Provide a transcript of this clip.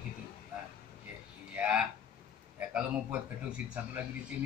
Gitu. Nah, ya, iya. Ya kalau mau buat gedung satu lagi di sini.